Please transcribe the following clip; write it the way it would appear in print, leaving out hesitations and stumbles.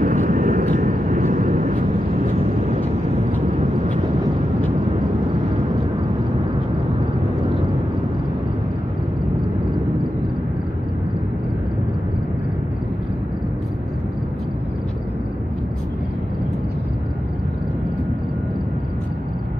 (no speech)